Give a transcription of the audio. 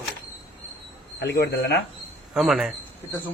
அழிக்க வருது இல்லைண்ணா? ஆமாண்ணே.